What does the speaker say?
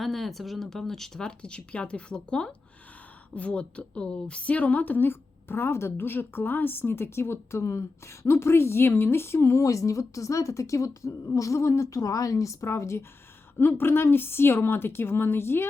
Мене це вже, напевно, четвертий чи п'ятий флакон. Вот. Всі аромати в них, правда, дуже класні, такі от, ну, приємні, не хімозні, от, знаєте, такі от, можливо, натуральні, справді. Ну, принаймні, всі аромати, які в мене є.